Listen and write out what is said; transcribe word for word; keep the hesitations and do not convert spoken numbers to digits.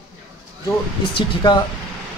जो इस चिट्ठी का।